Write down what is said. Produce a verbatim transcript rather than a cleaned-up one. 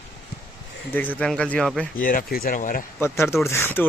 देख सकते हैं अंकल जी वहाँ पे ये रहा फ्यूचर हमारा। पत्थर तोड़ते तोड़।